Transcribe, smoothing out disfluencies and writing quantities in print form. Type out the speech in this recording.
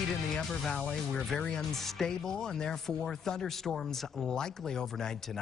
In the Upper Valley, we're very unstable and therefore thunderstorms likely overnight tonight.